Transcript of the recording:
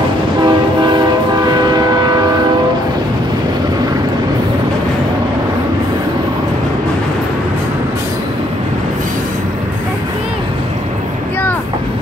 Ja.